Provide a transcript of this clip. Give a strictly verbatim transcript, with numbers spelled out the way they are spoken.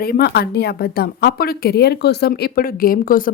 ప్రేమ అన్ని అబద్ధం. అప్పుడు కెరియర్ కోసం, ఇప్పుడు గేమ్ కోసం.